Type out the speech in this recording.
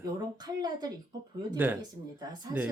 요런 칼라들 입고 보여드리겠습니다. 사실.